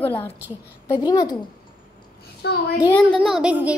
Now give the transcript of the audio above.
Regolarci. Vai prima tu. No, vai Devi andare, no, devi.